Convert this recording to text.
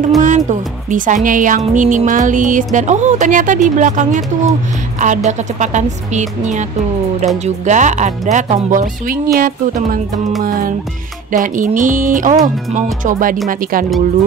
Teman-teman tuh desainnya yang minimalis, dan oh ternyata di belakangnya tuh ada kecepatan speednya tuh, dan juga ada tombol swingnya tuh teman-teman. Dan ini oh mau coba dimatikan dulu.